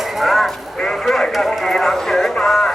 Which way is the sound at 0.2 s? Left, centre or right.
Centre.